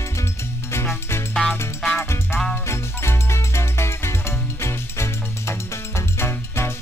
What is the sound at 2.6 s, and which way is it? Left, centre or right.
Music, left.